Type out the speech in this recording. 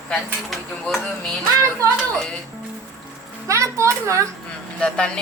கஞ்சி குடிக்கும்போது மீன் பொரிச்சது. போதுமா? இந்த தண்ணி.